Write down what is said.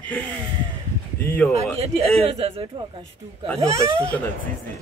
Hiyo Hadi wazazi wetu wakashtuka. Hadi wakashtuka na sisi.